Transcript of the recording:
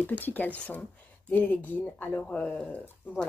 Petits caleçons, des leggings. Alors voilà.